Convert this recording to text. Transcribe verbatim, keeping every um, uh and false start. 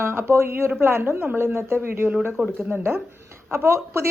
അപ്പോൾ ഈ ഒരു പ്ലാന്റും നമ്മൾ ഇന്നത്തെ വീഡിയോയിലൂടെ കൊടുക്കുന്നുണ്ട്. അപ്പോൾ പുതിയ